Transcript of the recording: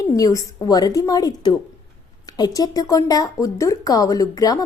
News ವರದಿ ಮಾಡಿತ್ತು. ಎಚ್ಚೆತ್ತುಕೊಂಡ ಉದ್ದೂರ್ ಕಾವಲು ಗ್ರಾಮ.